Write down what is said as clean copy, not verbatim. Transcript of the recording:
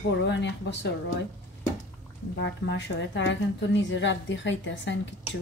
বড় অনেক বছর রয় বা 8 মাস হয়, তারা কিন্তু নিজে রাঁধি খাইতা চাইন কিচ্ছু।